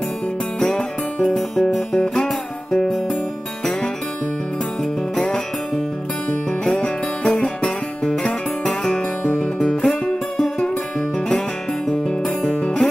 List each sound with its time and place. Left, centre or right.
0.7 s music: centre
7.2 s music: centre
7.6 s music: left
9.8 s music: centre
12.4 s music: left